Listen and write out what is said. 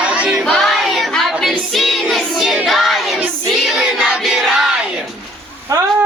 Одеваем, апельсины съедаем, силы набираем.